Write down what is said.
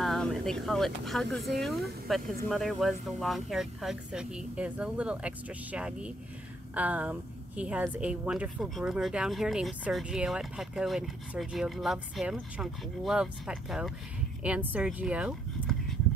They call it Pug Zoo, but his mother was the long-haired pug, so he is a little extra shaggy. He has a wonderful groomer down here named Sergio at Petco, and Sergio loves him. Chunk loves Petco and Sergio.